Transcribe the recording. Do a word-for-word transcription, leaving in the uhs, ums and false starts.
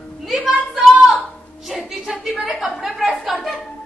नी बंसो, छेती छेती मेरे कपड़े प्रेस कर दे।